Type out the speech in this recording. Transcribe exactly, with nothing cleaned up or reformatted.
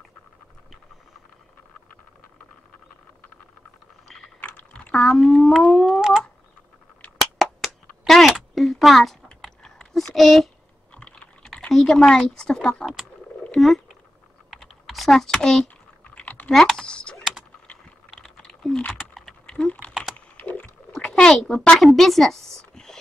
Ammo. Damn it, this is bad. Let's A. I need to get my stuff back on. Hmm? Slash A. Rest. Mm-hmm. Okay, we're back in business.